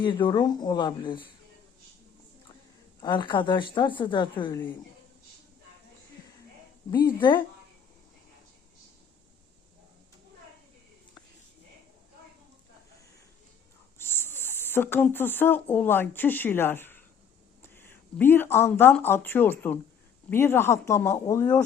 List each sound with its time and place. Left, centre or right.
0.0 s a woman's voice: centre
3.0 s a woman's voice: centre
6.9 s speech: centre
14.0 s speech: centre